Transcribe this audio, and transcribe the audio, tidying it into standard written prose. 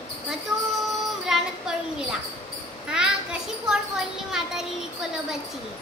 मग तो रानात पळून गेला. हा, कशी फोड फोडली म्हातारी कोलोबाची.